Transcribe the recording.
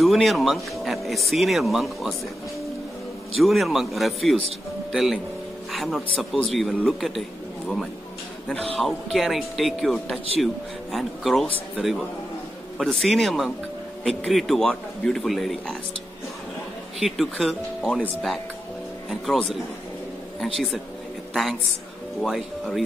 Junior monk and a senior monk was there. Junior monk refused, telling, I am not supposed to even look at a woman. Then how can I take you or touch you and cross the river? But the senior monk agreed to what beautiful lady asked. He took her on his back and crossed the river. And she said, thanks while